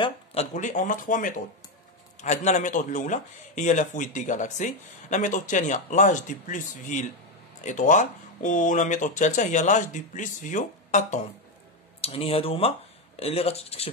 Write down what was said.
غتقول لي on a trois méthodes. عندنا la méthode الأولى هي la fuite des galaxies، la méthode الثانية l'âge des plus vieilles étoiles، و la méthode الثالثة هي l'âge des plus vieux atomes. يعني هادو هما اللي غتكتب.